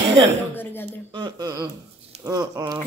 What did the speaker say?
They don't go together. Mm-mm. Mm-mm.